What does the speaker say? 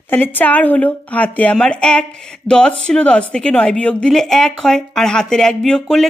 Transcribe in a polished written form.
তাহলে 4 হলো, হাতে আমার 1, 10 ছিল, 10 থেকে 9 বিয়োগ দিলে 1 হয়, আর হাতের 1 বিয়োগ করলে